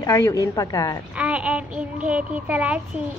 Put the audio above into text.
Are you in Pakat? I am in KT/T.